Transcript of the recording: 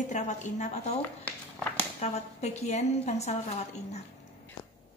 Rawat inap atau rawat bagian bangsal rawat inap.